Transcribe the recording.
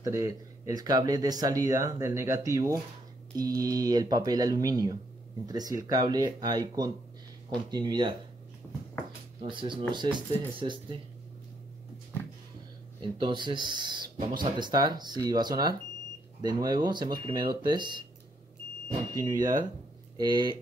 Entre el cable de salida del negativo y el papel aluminio, entre si el cable hay continuidad. Entonces no es este, es este. Entonces vamos a testar si va a sonar. De nuevo, hacemos primero test, continuidad.